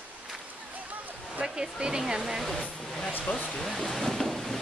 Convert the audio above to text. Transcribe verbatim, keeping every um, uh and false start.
Look, he's feeding him there. You're not supposed to.